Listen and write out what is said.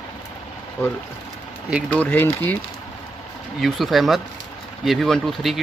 और एक डोर है इनकी यूसुफ अहमद, ये भी 1 2 3 की।